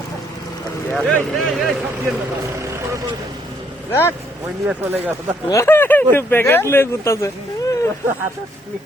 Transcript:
দেখ, ওই নিয়ে চলে গেল। প্যাকেট লয়ে ঘুরতেছে। হাতে।